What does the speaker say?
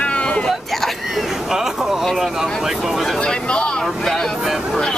Oh, hold on, I'm like, what was it? Like, My mom. Warm back then.